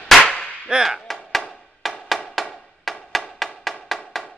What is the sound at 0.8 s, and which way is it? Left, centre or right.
Music, centre.